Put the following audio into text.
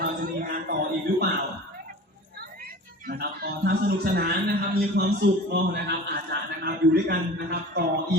เราจะมีงานต่ออีกหรือเปล่า นะครับก็ถ้าสนุกสนานนะครับมีความสุขเนาะนะครับ อาจจะนะครับอยู่ด้วยกันนะครับต่ออีก